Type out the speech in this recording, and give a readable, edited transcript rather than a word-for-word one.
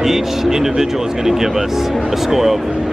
Each individual is going to give us a score of